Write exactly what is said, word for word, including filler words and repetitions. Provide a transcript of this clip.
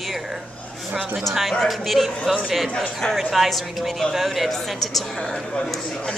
Year from the time the committee voted, her advisory committee voted, sent it to her. And